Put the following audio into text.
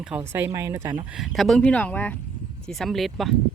เขาใส่ไม้เนาะจ้ะเนาะถ้าเบิ่งพี่น้องว่าสิสำเร็จบ่